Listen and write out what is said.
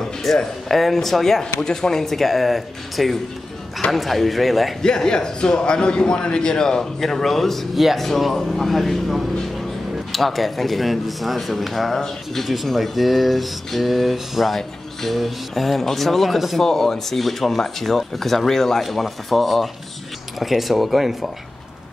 Yeah. So yeah, we're just wanting to get two hand tattoos, really. Yeah. So I know you wanted to get a rose. Yeah. So I have you come. Okay, thank you. Different designs that we have. So you could do something like this, this. Right. This. I'll just have a look at the photo and see which one matches up, because I really like the one off the photo. Okay, so we're going for.